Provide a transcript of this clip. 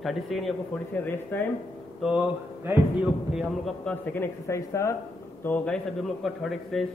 30 second या 40 second rest time. तो guys ये हम लोग का सेकेंड एक्सरसाइज था। तो गाइस अभी हम लोग का थर्ड एक्सरसाइज।